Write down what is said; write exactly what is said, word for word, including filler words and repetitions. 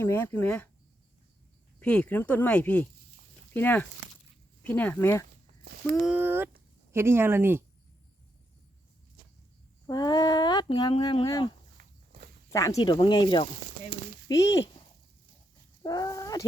แม่พี่แม่ พี่ขึ้นน้ำต้นไม้พี่ พี่น่ะ พี่น่ะแม่ ปื๊ดเฮ็ดอีหยังล่ะนี่ วาดงามงามงาม สามสี่ดอกบางไงพี่ดอก พี่ วาด